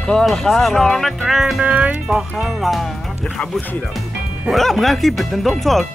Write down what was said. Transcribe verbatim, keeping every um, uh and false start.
كل خرا. شلونك عيني؟ خرا. يا عبود شيل عبود. ولا ما keep it, then don't talk.